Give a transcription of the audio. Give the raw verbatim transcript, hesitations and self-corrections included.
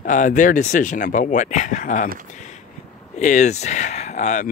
Uh, their decision about what um, is uh,